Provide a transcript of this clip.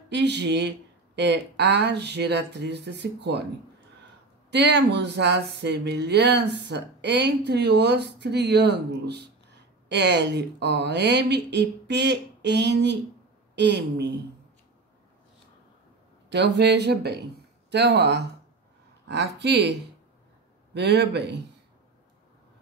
E G é a geratriz desse cone. Temos a semelhança entre os triângulos LOM e PNM. Então, veja bem. Então, ó, aqui, veja bem.